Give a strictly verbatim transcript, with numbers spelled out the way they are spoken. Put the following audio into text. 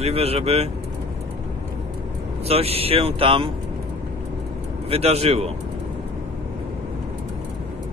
Możliwe, żeby coś się tam wydarzyło.